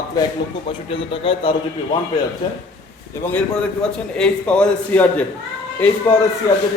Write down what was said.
মাত্র 1,65,000 টাকায় তারো জিপি 1 পেয়ে যাচ্ছেন। এবং এরপরে দেখতে পাচ্ছেন এইচ পাওয়ারের সিআরজেড, এইচ পাওয়ারের সিআরজেড।